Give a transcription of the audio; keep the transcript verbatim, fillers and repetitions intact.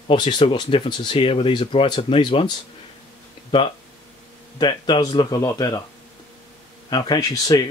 Obviously still got some differences here where these are brighter than these ones, but that does look a lot better. And I can actually see it.